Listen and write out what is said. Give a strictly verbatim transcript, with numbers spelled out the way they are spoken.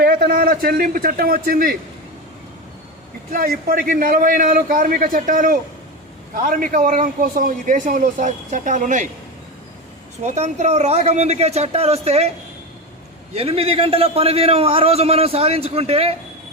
వేతనాల చెల్లింపు చట్టం వచ్చింది. ఇట్లా ఇప్పటికి నలభై నాలుగు కార్మిక చట్టాలు కార్మిక వర్గం కోసం ఈ దేశంలో చట్టాలు ఉన్నాయి. స్వతంత్రం రాకముందుకే చట్టాలు వస్తే ఎనిమిది గంటల పనిదినం ఆ రోజు మనం సాధించుకుంటే.